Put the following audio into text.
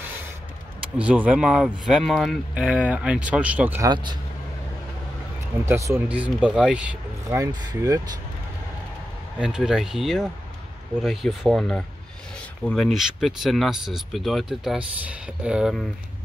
So, wenn man einen Zollstock hat und das so in diesen Bereich reinführt, entweder hier oder hier vorne. Und wenn die Spitze nass ist, bedeutet das,